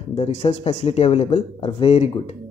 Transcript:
The research facility available are very good.